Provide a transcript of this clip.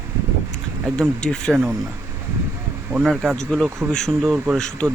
একদম ডিফারেন্ট ওড়না। ওড়নার কাজগুলো খুবই সুন্দর করে সুতো।